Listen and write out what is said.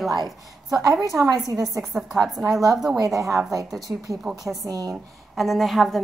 Life. So every time I see the Six of Cups, and I love the way they have like the two people kissing, and then they have the